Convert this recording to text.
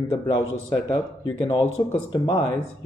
The browser setup, you can also customize